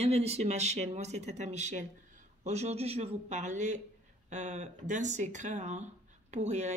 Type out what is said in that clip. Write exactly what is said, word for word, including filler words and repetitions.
Bienvenue sur ma chaîne, moi c'est Tata Michel. Aujourd'hui, je vais vous parler euh, d'un secret, hein, pour réaliser.